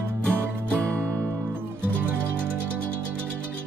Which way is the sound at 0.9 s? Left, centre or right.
Right.